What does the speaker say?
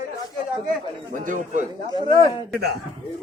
Mancha 30.